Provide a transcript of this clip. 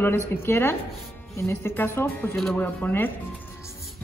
Colores que quieran. En este caso, pues yo le voy a poner.